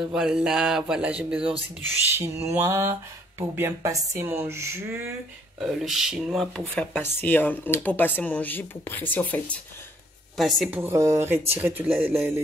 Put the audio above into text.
Voilà, j'ai besoin aussi du chinois pour bien passer mon jus. Le chinois pour faire passer, pour passer mon jus, pour presser en fait. Passer pour retirer toute la